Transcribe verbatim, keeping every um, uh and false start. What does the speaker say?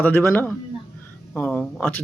দিবে না? না। ও আচ্ছা।